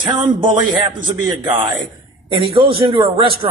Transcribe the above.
Town bully happens to be a guy, and he goes into a restaurant.